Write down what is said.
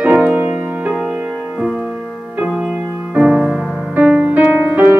(no speech)